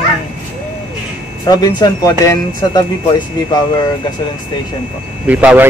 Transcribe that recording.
Robinson po, then sa tabi po is V-Power Gasoline Station po. V-Power.